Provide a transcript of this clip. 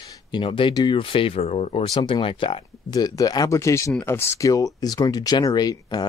You know, they do you a favor or something like that. The application of skill is going to generate